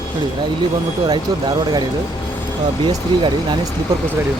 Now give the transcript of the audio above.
ನೋಡಿ, ಇಲ್ಲಿ ಬಂದ್ಬಿಟ್ಟು ರಾಯಚೂರು ಧಾರವಾಡ ಗಾಡಿ ಇದು. BS3 ಗಾಡಿ, ನಾನೇ ಸ್ಲೀಪರ್ ಕೋಚ್ ಗಾಡಿ.